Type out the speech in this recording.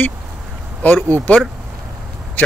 और ऊपर।